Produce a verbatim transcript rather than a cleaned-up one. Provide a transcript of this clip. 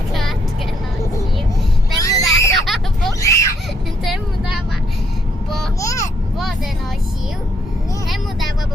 Kaczkę nosił. Temu dała, bo, temu dała, bo wodę nosił. Temu dała, bo